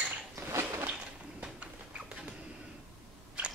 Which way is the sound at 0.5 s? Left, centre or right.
Right.